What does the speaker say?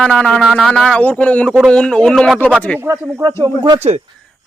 না না না না না, ওর কোনো অন্য মতলব আছে। মুখ ঘোরাচ্ছে, মুখ ঘোরাচ্ছে, ও মুখ ঘোরাচ্ছে।